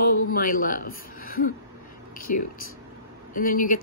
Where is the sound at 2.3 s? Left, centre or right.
Left.